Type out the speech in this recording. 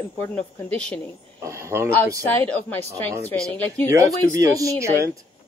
Important of conditioning 100%. Outside of my strength 100%. training. Like you always have to be a told me, like strength.